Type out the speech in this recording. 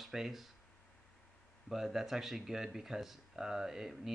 space, but that's actually good because it